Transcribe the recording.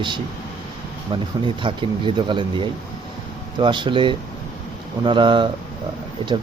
বেশি, মানে উনি থাকেন গৃদকালিন্দিয়ায়। তো আসলে ওনারা এটা।